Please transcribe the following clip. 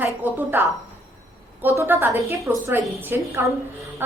কতটা কতটা তাদেরকে প্রশ্রয় দিচ্ছেন। কারণ